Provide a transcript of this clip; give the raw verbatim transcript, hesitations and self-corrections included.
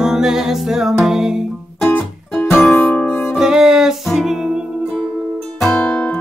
Next to me. They sing.